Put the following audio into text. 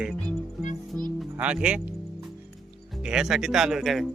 हा घे, घ्यायसाठी तर आलोय काय.